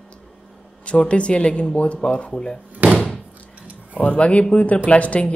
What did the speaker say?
छोटी सी है लेकिन बहुत पावरफुल है। और बाकी पूरी तरह प्लास्टिक।